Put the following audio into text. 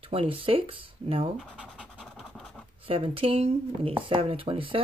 26, no. 17, we need 7 and 27.